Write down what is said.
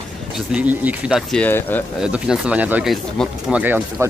Przez likwidację dofinansowania dla organizacji pomagających.